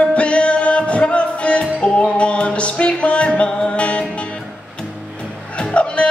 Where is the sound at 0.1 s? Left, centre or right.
Left.